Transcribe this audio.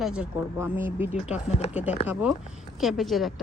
করব। আমি ভিডিওটা আপনাদেরকে দেখাবো। ক্যাবেজের একটা।